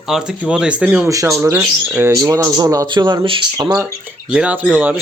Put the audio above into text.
Artık yuvada istemiyormuş yavruları. Yuvadan zorla atıyorlarmış ama yere atmıyorlarmış.